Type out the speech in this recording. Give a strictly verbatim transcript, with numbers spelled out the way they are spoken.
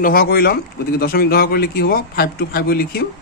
নোহোৱা কৰি ল'ম। গতিকে দশমিক নোহোৱা কৰিলে কি হ'ব? Five two five লিখিম।